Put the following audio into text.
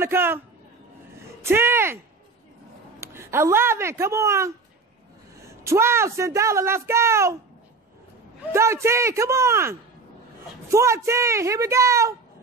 Monica. 10. 11, come on. 12, Cindella, let's go. 13, come on. 14, here we go.